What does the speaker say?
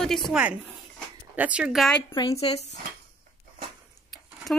This one. That's your guide, princess. Come.